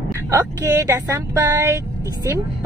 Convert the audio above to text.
Okey, dah sampai di Simpang.